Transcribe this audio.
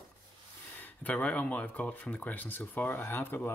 If I write on what I've got from the question so far, I have got the